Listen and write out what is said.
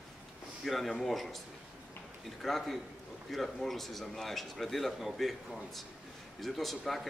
Odpiranja možnosti. In hkrati odpirati možnosti za mlajše, se pravi delati na obeh koncih. In zdaj to so take.